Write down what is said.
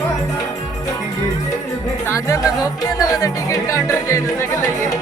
दादरला झोपलेलं होतं तिकीट काउंटरच्या इथं सगळं.